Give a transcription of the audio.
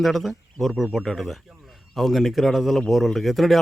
இந்த இடத்த போர்வெல் போட்ட இடத்த அவங்க நிற்கிற இடத்துல போர்வெல் இருக்குது. எத்தனை அடி?